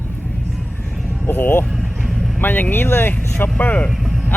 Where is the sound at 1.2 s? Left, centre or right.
Left.